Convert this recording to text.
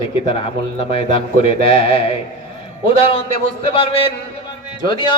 নেকি তার আমলনামায় দান করে দেয়। উদাহরণ দিয়ে বুঝতে পারবেন, যদি।